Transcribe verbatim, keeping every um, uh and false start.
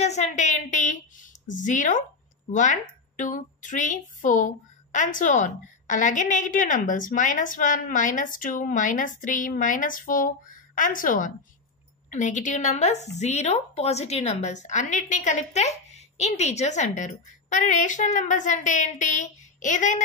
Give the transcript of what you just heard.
అంటే ఏంటి? Zero, one, two, three, four and so on. అలాగే negative numbers minus one, minus two, minus three, minus four and so on. Negative numbers zero, positive numbers అన్నిటినీ కలిపితే integers అంటారు. మరి rational numbers అంటే ఏంటి? ఏదైనా.